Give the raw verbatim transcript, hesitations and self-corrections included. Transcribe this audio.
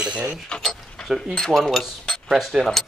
The hinge. So each one was pressed in.